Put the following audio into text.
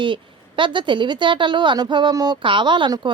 పెద్ద తెలివితేటలు, అనుభవము కావాలనుకో.